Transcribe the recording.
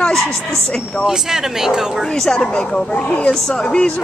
It's the same dog. He's had a makeover. He's had a makeover. He's